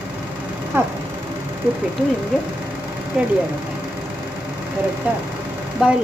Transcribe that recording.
ಹಾಕಿ. ಉಪ್ಪಿಟ್ಟು ನಿಮಗೆ ರೆಡಿಯಾಗುತ್ತೆ. ಕರೆಕ್ಟಾ? ಬಾಯ್.